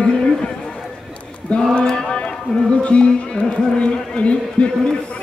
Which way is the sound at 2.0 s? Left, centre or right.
Left.